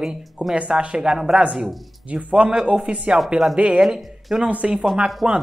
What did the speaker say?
Começar a chegar no Brasil. De forma oficial pela DL, eu não sei informar quando.